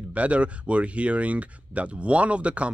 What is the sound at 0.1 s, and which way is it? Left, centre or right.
Speech, right.